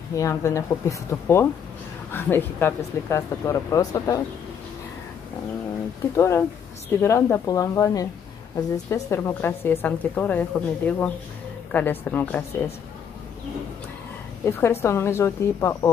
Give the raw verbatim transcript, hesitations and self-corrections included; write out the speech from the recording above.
Ή αν δεν έχω πει θα το πω, αν έχει κάποιος λυκάστα τώρα πρόσφατα. Και τώρα στη βεράντα απολαμβάνει ζεστές θερμοκρασίες, αν και τώρα έχουμε λίγο καλές θερμοκρασίες. Ευχαριστώ, νομίζω ότι είπα.